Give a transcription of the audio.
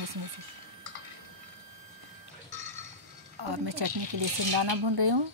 इसमें से। और मैं चटनी के लिए सिंगदाना भून रही हूँ।